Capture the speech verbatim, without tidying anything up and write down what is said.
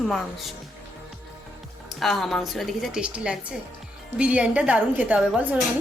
মাংস। আহা, মাংসটা দেখে যা টেস্টি লাগছে। বিরিয়ানিটা দারুণ খেতে হবে, বল সোনামণি।